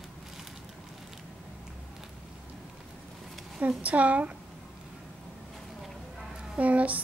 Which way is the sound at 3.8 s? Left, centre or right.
Right.